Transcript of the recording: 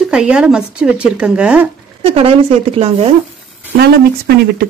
கையால் மசிச்சு வச்சிருக்கேங்க. கடாயில் சேர்த்துக்கலாங்க. நல்லா மிக்ஸ் பண்ணி விட்டு.